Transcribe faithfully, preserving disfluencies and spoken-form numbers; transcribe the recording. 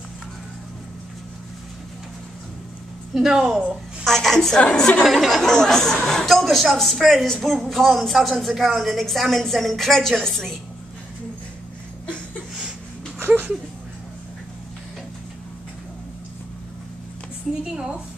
No. I answered and spurred my horse. Dolgashov spread his blue palms out on the ground and examined them incredulously. Sneaking off.